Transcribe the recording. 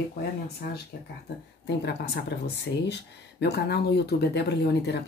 Qual é a mensagem que a carta tem para passar para vocês. Meu canal no YouTube é Débora Leone Terapia.